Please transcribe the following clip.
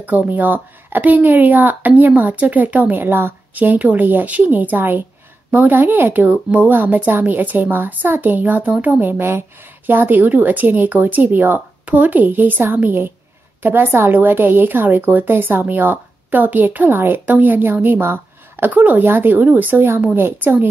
ကုန်ပြီးတော့ အပင်ငယ်တွေကအမြင့်မှကျွတ်ထွက်တော့မယ်အလား ရိမ့်ထိုးလျက်ရှိနေကြတယ်။မုန်တိုင်းနဲ့အတူ မိုးကမကြမီအချိန်မှာစတင်ရွာသွန်းတော့မယ်မဲ ရာသီဥတုအခြေအနေကိုကြည့်ပြီးတော့ ဖိုးတေရိပ်စားမိတယ်။တပတ်စာလိုအပ်တဲ့ရိက္ခာတွေကိုသယ်ဆောင်ပြီးတော့ တော်ပြေထွက်လာတဲ့၃ရက်မြောက်နေ့မှာ အခုလိုရာသီဥတုဆိုးရွားမှုနဲ့ကြုံနေ